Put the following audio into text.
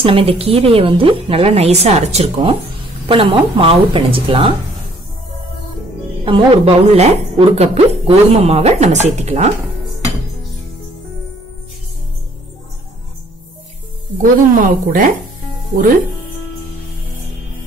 நம்ம இந்த கீரையை வந்து நல்லா நைஸாக அரைச்சிருக்கோம். இப்போ நம்ம மாவு பிணைஞ்சிக்கலாம். நம்ம ஒரு பவுலில் ஒரு கப்பு கோதுமை மாவை நம்ம சேர்த்திக்கலாம். கோதுமை மாவு கூட ஒரு